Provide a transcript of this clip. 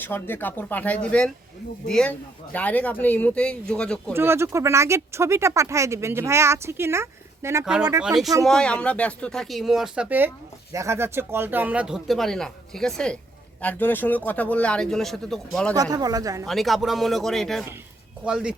Short দিয়ে কাপড় পাঠিয়ে দিবেন, দিয়ে ডাইরেক্ট আপনি ইমোতেই যোগাযোগ করবেন। যোগাযোগ করবেন, আগে ছবিটা পাঠিয়ে দিবেন যে ভাইয়া আছে কি না, দেন আপনার অর্ডার কারণ অনেক সময় আমরা ব্যস্ত থাকি ইমো হোয়াটসঅ্যাপে, দেখা যাচ্ছে কলটা আমরা ধরতে পারি না, ঠিক আছে? একজনের সঙ্গে কথা বললে আরেকজনের সাথে তো বলা যায় না। কথা বলা যায় না। অনেক আপুরা মনে করে এটা কল।